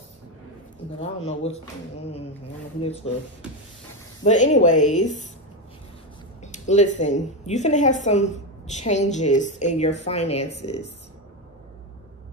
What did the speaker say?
But I don't know who this for. But anyways, listen, you finna have some changes in your finances.